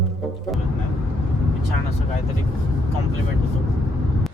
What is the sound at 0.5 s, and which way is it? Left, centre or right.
Speech, centre.